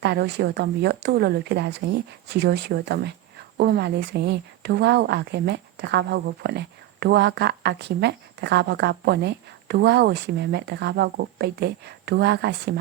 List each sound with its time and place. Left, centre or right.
0.0 s speech: right